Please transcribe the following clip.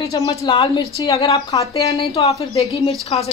चम्मच लाल मिर्ची, अगर आप खाते हैं नहीं तो आप फिर देगी मिर्च खा सकते।